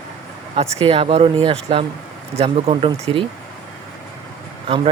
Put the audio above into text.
আজকে আবারও নিয়ে আসলাম জাম্বো কন্ডম 3। আমরা।